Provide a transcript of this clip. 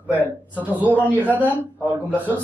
ستزورني غدا، الجملة خلصت.